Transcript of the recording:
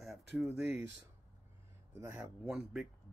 I have two of these. Then I have one big